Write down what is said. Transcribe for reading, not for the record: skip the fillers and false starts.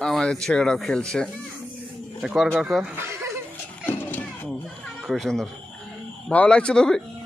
আমাদের ছেলেরাও খেলছে। কর কর কর, খুব সুন্দর, ভালো লাগছে তো।